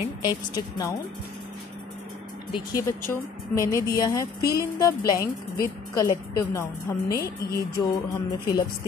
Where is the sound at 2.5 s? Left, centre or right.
Centre.